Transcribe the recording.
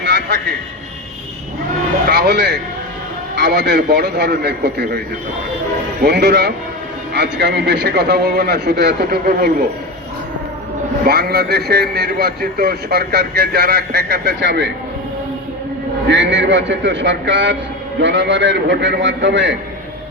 না থাকে, তাহলে আমাদের বড় ধরনের ক্ষতি হয়ে যেতে পারে। বন্ধুরা, আজকে আমি বেশি কথা বলবো না, শুধু এতটুকু বলবো, বাংলাদেশের নির্বাচিত সরকারকে যারা ঠেকাতে চাবে, যে নির্বাচিত সরকার জনগণের ভোটের মাধ্যমে।